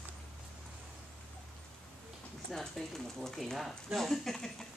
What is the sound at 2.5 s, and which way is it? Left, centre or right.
Speech, centre.